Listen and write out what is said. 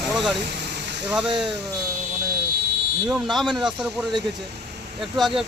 বড় গাড়ি এভাবে মানে নিয়ম না মেনে রাস্তার উপরে রেখেছে। একটু আগে।